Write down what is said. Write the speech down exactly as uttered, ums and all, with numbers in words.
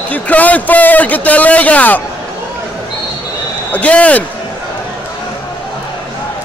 Keep crawling forward, get that leg out. Again.